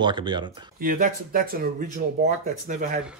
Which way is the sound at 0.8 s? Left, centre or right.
Right.